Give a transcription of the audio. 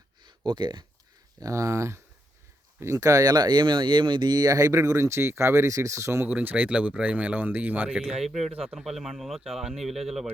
Okay. ఇంకా ఎలా ఏమి ఇది హైబ్రిడ్ గురించి, కావేరీ సీడ్స్ సోము గురించి రైతుల అభిప్రాయం ఎలా ఉంది ఈ మార్కెట్లో? ఈ హైబ్రిడ్ సత్తెనపల్లి మండలంలో చాలా అన్ని విలేజ్లో.